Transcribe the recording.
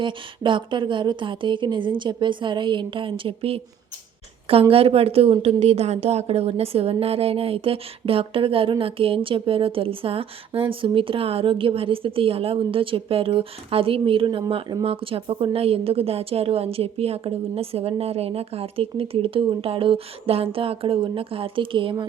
Doctor గారు తాతయ్యకి నిజం చెప్పేశారా ఏంటా అని చెప్పి కంగారు పడుతూ ఉంటుంది. దాంతో అక్కడ ఉన్న శివనారాయణ అయితే డాక్టర్ గారు నాకు ఏం చెప్పారో తెలుసా? సుమిత్ర ఆరోగ్య పరిస్థితి ఎలా ఉందో చెప్పారు. అది మీరు మాకు చెప్పకుండా ఎందుకు దాచారు అని చెప్పి అక్కడ ఉన్న శివనారాయణ కార్తీక్ని తిడుతూ ఉంటాడు. దాంతో అక్కడ ఉన్న కార్తీక్.